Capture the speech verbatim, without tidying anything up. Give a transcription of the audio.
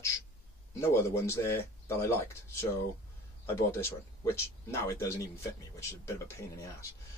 No other ones there that I liked, so I bought this one, which now it doesn't even fit me, which is a bit of a pain in the ass.